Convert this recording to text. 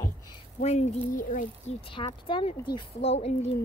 When you tap them, they float in the